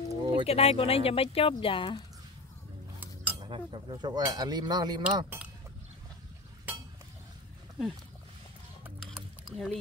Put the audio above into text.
អូ គេដៃកូនឯងចាំបាច់ជប់ចា ជប់ជប់អាលីមណោះលីមណោះ។